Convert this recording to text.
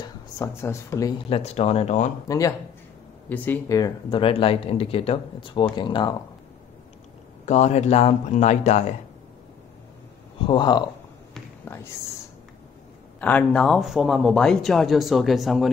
Successfully. Let's turn it on, and yeah, you see here the red light indicator, it's working now. Car headlamp NightEye. Wow, nice. And now for my mobile charger circuits, I'm going